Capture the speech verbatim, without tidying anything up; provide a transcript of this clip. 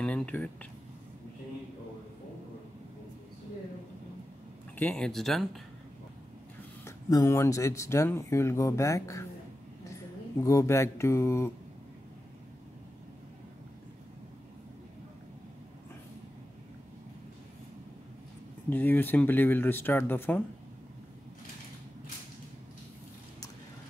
Into it. Okay, it's done. Now once it's done, you will go back go back to you simply will restart the phone.